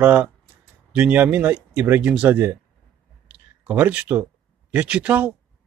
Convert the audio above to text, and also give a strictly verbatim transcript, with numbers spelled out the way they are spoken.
Про Бюньямина Ибрагимзаде. Говорит, что я читал.